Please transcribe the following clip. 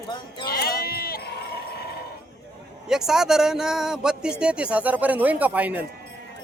एक साधारण 32-33 हजार पर्यंत होईल का फायनल?